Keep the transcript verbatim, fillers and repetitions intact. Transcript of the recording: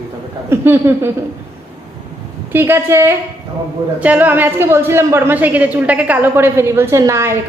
ঠিক আছে, চলো। আমি আজকে বলছিলাম বড়মশাইকে যে চুলটাকে কালো করে ফেলি, বলছে না। এরকম।